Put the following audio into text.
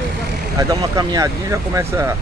Aí dá uma caminhadinha e já começa.